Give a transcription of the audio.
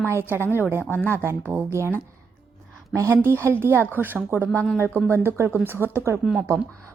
ചടങ്ങിലൂടെ ഒന്നാകാൻ പോവുകയാണ്. മെഹന്തി ഹൽദി ആഘോഷം കുടുംബാംഗങ്ങൾക്കും ബന്ധുക്കൾക്കും സുഹൃത്തുക്കൾക്കുമൊപ്പം.